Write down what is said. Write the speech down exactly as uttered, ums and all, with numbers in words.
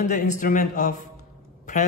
The instrument of